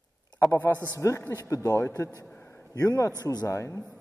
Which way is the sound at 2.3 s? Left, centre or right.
Left.